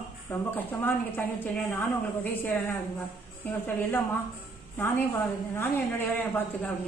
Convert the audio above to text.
ரொம்ப கஷ்டமாக நீங்கள் தண்ணி ஊற்றுறீங்க, நானும் உங்களுக்கு உதவி செய்கிறேன் அப்படிம்பா. நீங்கள் சொல்லி இல்லைம்மா, நானே என்னுடைய வேலையை பார்த்துக்க அப்படின்னு.